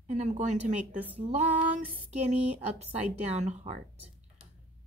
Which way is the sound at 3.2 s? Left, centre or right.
Right.